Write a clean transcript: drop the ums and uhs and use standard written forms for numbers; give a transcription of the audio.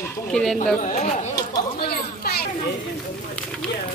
Khi lên được.